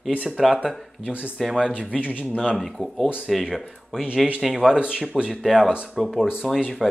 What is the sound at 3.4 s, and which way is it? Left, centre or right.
Speech, centre.